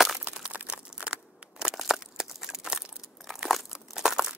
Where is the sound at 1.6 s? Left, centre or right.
Centre.